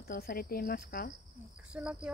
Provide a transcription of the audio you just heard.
をされていますか？クスノキ。